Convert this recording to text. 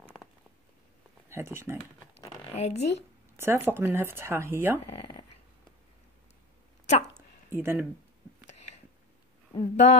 هذه شناهي؟ هادي تا فوق منها فتحه هي تا. إذا با.